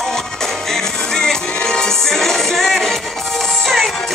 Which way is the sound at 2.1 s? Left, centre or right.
Centre.